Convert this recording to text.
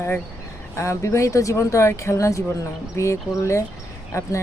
আর বিবাহিত জীবন তো আর খেলনা জীবন না। বিয়ে করলে আপনার।